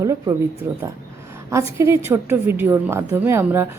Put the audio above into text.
হলো পবিত্রতা। আজকের এই ছোট্ট ভিডিওর মাধ্যমে আমরা